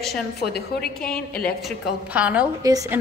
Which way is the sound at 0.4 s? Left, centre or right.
Left.